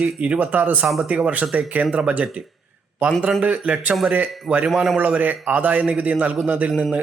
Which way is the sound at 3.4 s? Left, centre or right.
Right.